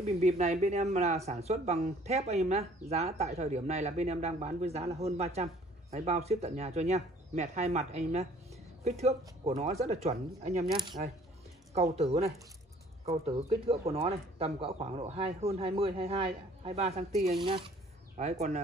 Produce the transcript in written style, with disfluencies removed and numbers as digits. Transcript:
Bìm bịp này bên em là sản xuất bằng thép anh em nhé. Giá tại thời điểm này là bên em đang bán với giá là hơn 300. Đấy, bao ship tận nhà cho nhá. Mẹt hai mặt anh em nhé. Kích thước của nó rất là chuẩn anh em nhé. Đây, cầu tử này, cầu tử kích thước của nó này tầm cỡ khoảng độ hơn 20, 22, 23 cm anh nhá. Đấy, còn.